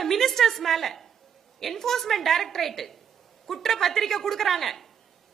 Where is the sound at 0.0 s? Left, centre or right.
Centre.